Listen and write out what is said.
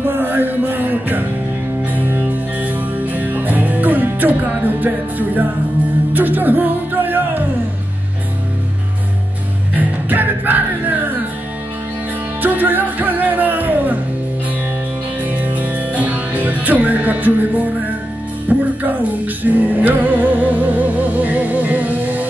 Maailmalta. Kuin tukahdutettuja tuskan huutoja. Kevyt värinä tuntuu jalkojen alla. Tuleeko tulivuoren purkauksia?